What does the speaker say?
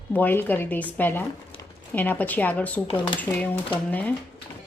Boil કરી દઈશ પહેલાં. એના પછી આગળ શું કરું છું એ હું તમને.